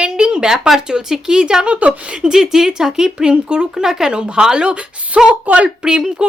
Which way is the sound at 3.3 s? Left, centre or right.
Right.